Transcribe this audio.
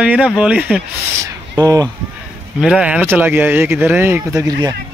अभी ना बोली वो मेरा हैंड चला गया, एक इधर है एक उधर गिर गया।